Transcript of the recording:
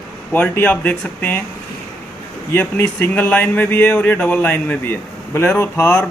Quality आप देख सकते हैं। ये अपनी सिंगल लाइन में भी है और ये डबल लाइन में भी है। बोलेरो, थार,